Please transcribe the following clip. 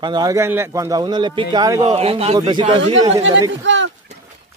Cuando a uno le pica algo, un golpecito así se siente rico.